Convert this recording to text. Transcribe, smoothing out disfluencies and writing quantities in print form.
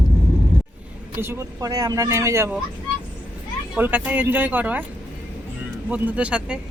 কিছুক্ষণ পরে আমরা নেমে যাব। কলকাতায় এনজয় করো, হ্যাঁ, বন্ধুদের সাথে।